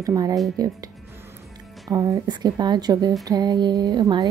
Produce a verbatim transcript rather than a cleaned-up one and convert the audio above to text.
तुम्हारा ये गिफ्ट। और इसके बाद जो गिफ्ट है ये हमारे।